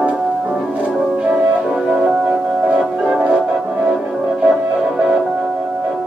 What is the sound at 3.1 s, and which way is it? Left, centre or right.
Music, centre.